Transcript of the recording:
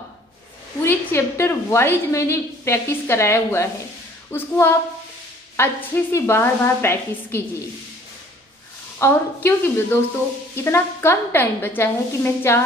पूरे chapter wise मैंने practice कराया हुआ है, उसको आप अच्छे से बार बार प्रैक्टिस कीजिए। और क्योंकि दोस्तों इतना कम टाइम बचा है कि मैं